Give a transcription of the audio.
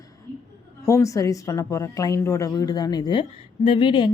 Home service பண்ண போகிற கிளைண்டோட வீடு தான் இது. இந்த வீடு எங்கே?